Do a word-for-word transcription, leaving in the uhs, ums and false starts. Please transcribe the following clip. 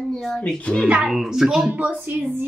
Mais qui? Mmh, c'est qui? Bonbo Suzy.